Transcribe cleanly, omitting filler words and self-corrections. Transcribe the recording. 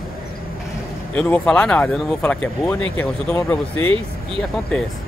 Eu não vou falar nada, eu não vou falar que é boa nem que é ruim, só tô falando pra vocês que acontece.